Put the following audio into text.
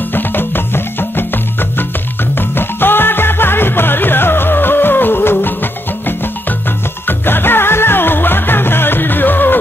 Ó wá jẹ́ paríparí ẹ̀ o. Kàdá aláwọ̀ wá kàkà yìí o.